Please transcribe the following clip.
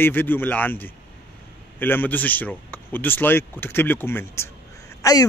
اي فيديو من اللي عندي الا لما تدوس اشتراك وتدوس like وتكتب لي comment. اي.